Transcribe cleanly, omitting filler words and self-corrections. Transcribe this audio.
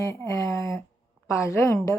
പഴമുണ്ട്.